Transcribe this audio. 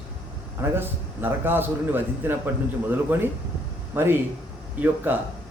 అనగా నరకాసురుని వధించినప్పటి నుంచి మొదలుకొని మరి ఈ యొక్క